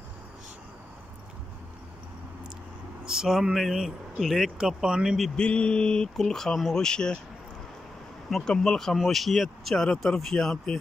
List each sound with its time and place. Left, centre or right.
3.1 s speech: centre
5.3 s speech: centre
8.3 s speech: centre